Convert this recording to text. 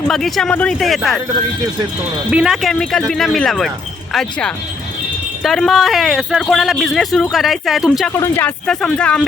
बगीच्यामधून इथे येतात. डायरेक्ट बगीचे से तोड़ा. बिना केमिकल, बिना मिलावट. अच्छा, तर मग हे सर, कोणाला बिझनेस सुरू करायचा आहे, तुमच्याकडून जास्त समजा आंबे.